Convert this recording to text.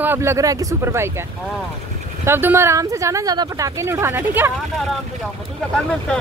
अब लग रहा है कि सुपर बाइक है। हाँ। तब तुम आराम से जाना, ज्यादा पटाखे नहीं उठाना, ठीक है? हाँ, मैं आराम से जाऊंगा, ठीक है, कल मिलते हैं।